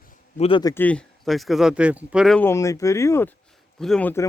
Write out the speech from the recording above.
Буде такий, так сказати, переломний період. Будемо тримати.